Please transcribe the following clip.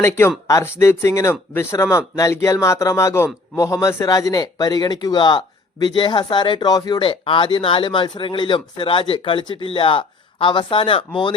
ക്കും അർഷ്ദീപ് സിംഗിനും വിശ്രമം നൽകിയാൽ മാത്രമാകും മുഹമ്മദ് സിറാജിനെ പരിഗണിക്കുക. വിജയ് ഹസാരെ ട്രോഫിയുടെ ആദ്യ 4 മത്സരങ്ങളിലും സിറാജ് കളിച്ചിട്ടില്ല. അവസാന 3